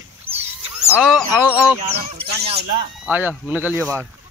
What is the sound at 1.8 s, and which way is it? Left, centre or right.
Speech, centre.